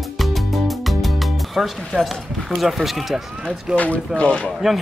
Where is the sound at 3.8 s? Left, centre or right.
Left.